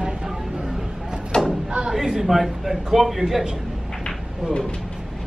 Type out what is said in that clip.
Easy, Mike. That coffee will get you. Oh.